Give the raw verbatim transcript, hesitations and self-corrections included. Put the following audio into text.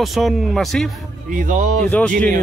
Son Massive y dos, y dos Genius.